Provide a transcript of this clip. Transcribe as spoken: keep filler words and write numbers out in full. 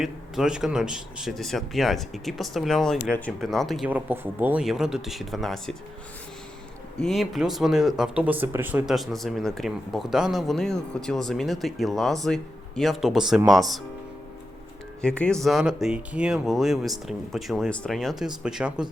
Нуль шістдесят п'ять, які поставляли для чемпіонату Євро по футболу Євро дві тисячі дванадцять. І плюс вони автобуси прийшли теж на заміну, крім Богдана, вони хотіли замінити і ЛАЗи, і автобуси МАЗ, які зараз, які були вистрань... почали вистраняти з початку.